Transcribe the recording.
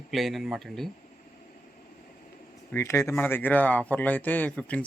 Plain అనమాట అండి. వీటిలో అయితే మన దగ్గర ఆఫర్లో అయితే 15.